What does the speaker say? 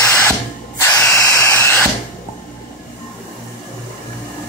(no speech)